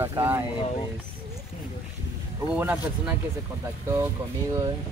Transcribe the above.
Acá, pues, hubo una persona que se contactó conmigo.